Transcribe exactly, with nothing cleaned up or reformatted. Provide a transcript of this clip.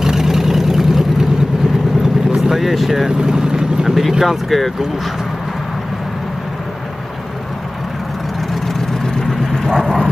Настоящая американская глушь.